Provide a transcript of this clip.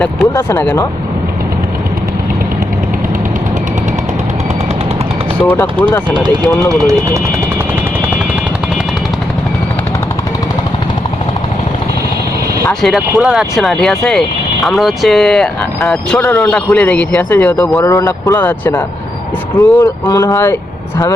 এটা খুলতেছে না কেন? সো ওটা খুলতেছে না, দেখি অন্যগুলো দেখি। আর সেটা খোলা যাচ্ছে না, ঠিক আছে। আমরা হচ্ছে ছোট ড্রোনটা খুলে দেখি, ঠিক আছে, যেহেতু বড় ড্রোনটা খোলা যাচ্ছে না, স্ক্রু মনে হয় ঝামেলা।